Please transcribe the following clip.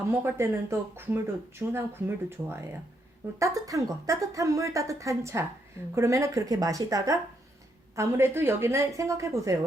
밥 먹을 때는 또 국물도 중국 사람 국물도 좋아해요. 그리고 따뜻한 거, 따뜻한 물, 따뜻한 차. 그러면은 그렇게 마시다가 아무래도 여기는 생각해 보세요.